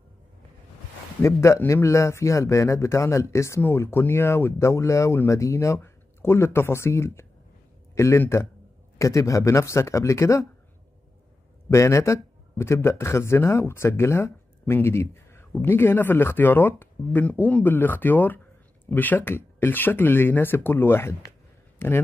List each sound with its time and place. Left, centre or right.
1.2 s speech: left
3.6 s speech: left
5.8 s a man's voice: left
11.7 s speech: left